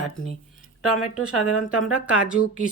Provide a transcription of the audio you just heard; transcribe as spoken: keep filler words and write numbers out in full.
চাটনি। Tomato সাধারণত আমরা কাজু।